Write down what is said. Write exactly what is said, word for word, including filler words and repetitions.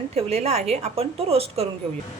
ठेवलेला आहे, आपण तो रोस्ट करून घेऊया.